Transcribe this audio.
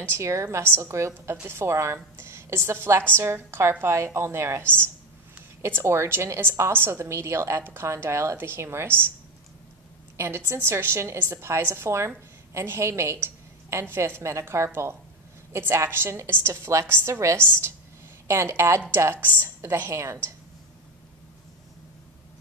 Anterior muscle group of the forearm is the flexor carpi ulnaris. Its origin is also the medial epicondyle of the humerus, and its insertion is the pisiform and hamate and fifth metacarpal. Its action is to flex the wrist and adducts the hand.